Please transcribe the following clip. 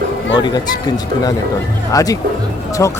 머리가 지끈지끈하네 또. 아직 저.